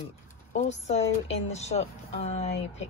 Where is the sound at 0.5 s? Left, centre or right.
Left.